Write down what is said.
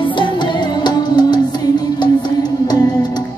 Sen de yol olur senin izinde.